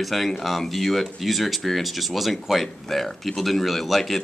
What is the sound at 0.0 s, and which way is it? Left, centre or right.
Speech, centre.